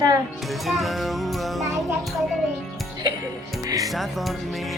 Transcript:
Cause you know it's time for me.